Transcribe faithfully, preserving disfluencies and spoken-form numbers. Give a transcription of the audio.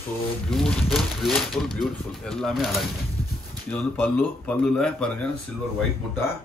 So beautiful, beautiful, beautiful. எல்லாமே அழகுங்க. இது வந்து பல்லு. பல்லுல பாருங்க, சில்வர் ஒயிட் புட்டா.